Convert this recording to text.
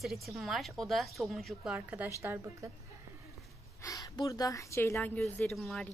Tritim var. O da tomurcuklu arkadaşlar, bakın. Burada ceylan gözlerim var.